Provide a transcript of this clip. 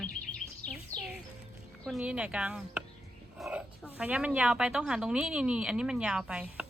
คนนี้เนี่ยกัง พยามันยาวไปต้องหั่นตรงนี้นี่นี่อันนี้มันยาวไป